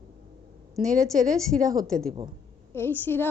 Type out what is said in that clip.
নেড়ে চেড়ে শিরা হতে দেব। এই শিরা।